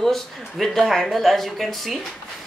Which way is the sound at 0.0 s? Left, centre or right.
Centre.